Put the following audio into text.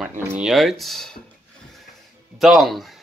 Maakt nu niet uit. Dan.